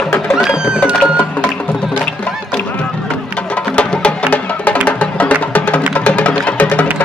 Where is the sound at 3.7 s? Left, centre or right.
Left.